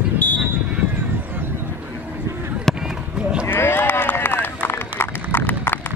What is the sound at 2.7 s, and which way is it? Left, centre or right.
Run, centre.